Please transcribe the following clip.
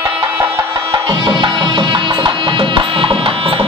(no speech)